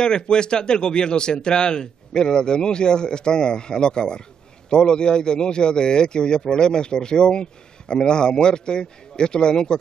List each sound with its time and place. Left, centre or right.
0.0 s a man's voice: left